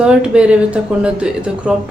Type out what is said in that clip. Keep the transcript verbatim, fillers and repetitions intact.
Skirt ಬೇರೆ ತಗೊಂಡದ್ದು ಇದು crop.